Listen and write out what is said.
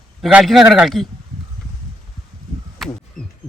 ഇത് കളിക്കണ കളിക്കി.